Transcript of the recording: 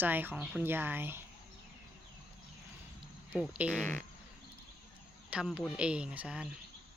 ใจของคุณยาย ปลูกเอง ทำบุญเองอาจารย์